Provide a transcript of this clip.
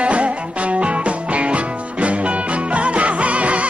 But I